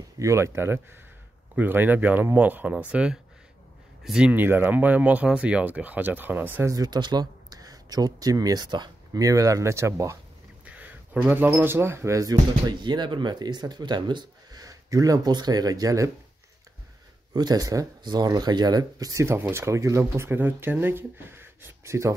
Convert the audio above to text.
Yo'laklari qo'yilgan, yana bu yoni molxonasi, zimniylar ham bor, molxonasi, yozgi hojatxonasi, aziz yurtdoshlar. Cho'tki место. Mevalar necha bor. Hurmatli obunachilar va aziz yurtdoshlar, yana bir marta eslatib o'tamiz. Gullan Po'skaga kelib o'tasizlar, Zorliqqa kelib bir svetofor chiqadi. Gullan Po'skadan o'tgandan keyin svetofor.